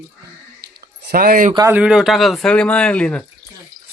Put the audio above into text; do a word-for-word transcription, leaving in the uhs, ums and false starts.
साहेब काल व्हिडिओ टाकत सगळे मारली ना.